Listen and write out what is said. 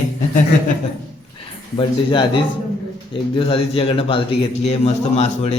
बड्डेच्या आधीच, एक दिवस आधीच याकडनं पार्टी घेतली आहे. मस्त मासवडे.